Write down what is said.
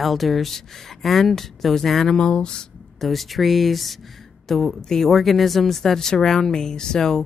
Elders and those animals, those trees, the organisms that surround me. So.